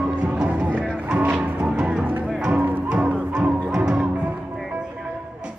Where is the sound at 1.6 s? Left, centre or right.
Centre.